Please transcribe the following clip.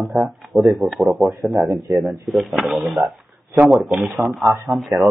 Udaipur পৌর পরিষদের আগের চেয়ারম্যান শীতল চন্দ্র Majumdar. Chongmari commission Assam, Kerala.